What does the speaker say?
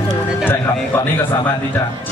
ใช่ครับ ตอนนี้ก็สามารถที่จะ